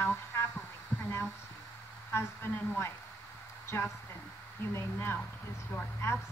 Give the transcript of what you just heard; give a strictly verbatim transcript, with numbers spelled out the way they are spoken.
Now happily pronounce you husband and wife. Justin, you may now kiss your